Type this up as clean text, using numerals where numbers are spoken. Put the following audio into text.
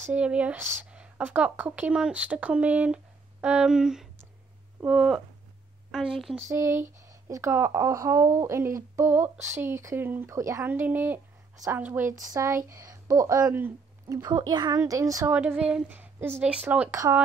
Serious. I've got Cookie Monster coming. Well, as you can see, he's got a hole in his butt so you can put your hand in it. Sounds weird to say, but you put your hand inside of him. There's this like card.